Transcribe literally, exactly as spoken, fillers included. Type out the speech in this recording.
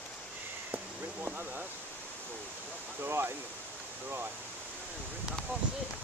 Rip one that has. Oh, it's alright, isn't it? It's alright. Rip that. What's it?